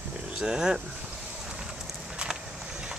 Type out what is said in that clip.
There's that.